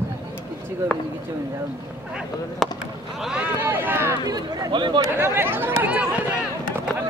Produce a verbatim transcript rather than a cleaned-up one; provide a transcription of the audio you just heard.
କିଛି କହିବିନି, କିଛି କହିବିନି, ଯାଉନି।